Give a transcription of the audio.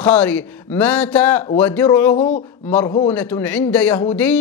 البخاري مات ودرعه مرهونة عند يهودي.